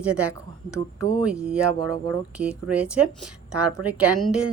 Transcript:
যে দেখো দুটো ইয়া বড় বড় কেক রয়েছে, তারপরে ক্যান্ডেল।